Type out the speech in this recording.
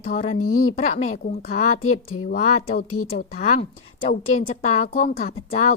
ธรณี พระแม่คงคา เทพเทวา เจ้าที่เจ้าทาง เจ้าเกณฑ์ชะตาของข้าพเจ้า